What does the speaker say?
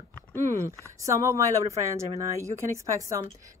Some of my lovely friends, Gemini, you can expect some